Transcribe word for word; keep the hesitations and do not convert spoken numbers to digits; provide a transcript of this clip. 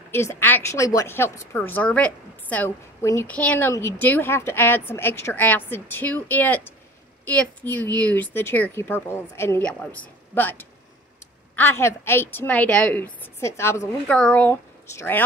Is actually what helps preserve it. So when you can them, you do have to add some extra acid to it if you use the Cherokee purples and the yellows. But I have ate tomatoes since I was a little girl, straight.